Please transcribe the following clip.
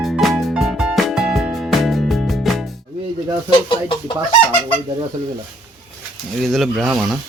আমি এই জায়গা আছে সাইড পাঁচটা, আর ওই দাঁড়িয়ে আছে মেলা। এগুলো ব্রাহ্মা না?